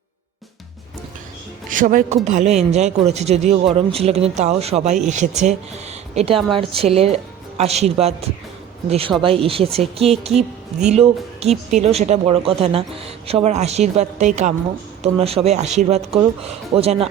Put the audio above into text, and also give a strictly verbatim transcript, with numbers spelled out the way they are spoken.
সবাই খুব ভালো এনজয় করেছে, যদিও গরম ছিল কিন্তু তাও সবাই এসেছে। এটা আমার ছেলের আশীর্বাদ যে সবাই এসেছে। কে কী দিল কি পেলো সেটা বড় কথা না, সবার আশীর্বাদটাই কাম্য। তোমরা সবাই আশীর্বাদ করো ও যেন।